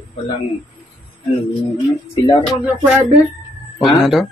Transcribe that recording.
Walang ano, pilar. Huwag na, Kuya. Huwag na daw.